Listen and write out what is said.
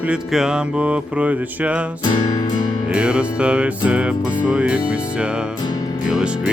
Пліткам, бо пройде час і розставить все по своїх місцях, і лиш.